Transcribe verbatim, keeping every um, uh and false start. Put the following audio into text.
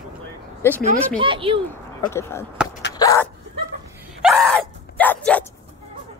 Miss me, miss me. Pet you. Okay, fine. Ah! Ah! That's it!